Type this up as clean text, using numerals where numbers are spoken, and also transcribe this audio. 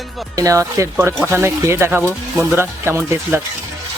নেওয়া হচ্ছে, এরপরে কষানে খেয়ে দেখাবো বন্ধুরা কেমন টেস্ট লাগছে।